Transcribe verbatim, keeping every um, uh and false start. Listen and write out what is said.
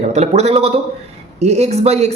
গেল। তাহলে পড়ে থাকলো কত? এ x by x.